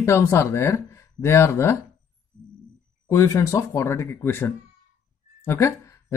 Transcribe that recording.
Terms are there, they are the coefficients of quadratic equation. Okay,